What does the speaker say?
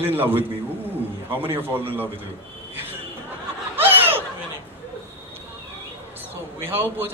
In love with me. Ooh, how many have fallen in love with you? Many. So Vihao.